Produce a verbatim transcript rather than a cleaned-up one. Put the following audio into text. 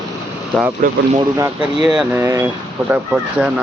તો આપણે પણ મોડું ના કરીએ અને ફટાફટ ચા.